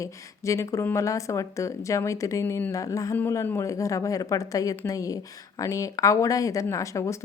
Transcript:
जेणेकरून मला असं वाटतं, ज्या मैत्रिणींना लहान मुलांमुळे घराबाहेर पडता येत नाही आहे आणि आवड आहे त्यांना अशा वस्तू.